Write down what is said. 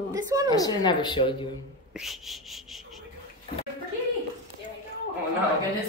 This one. I should have never showed you him. Here we go. Oh no.